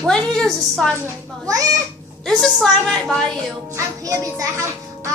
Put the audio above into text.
Wendy, there's a slime right by you. What? There's a slime right by you. I'm here because I have.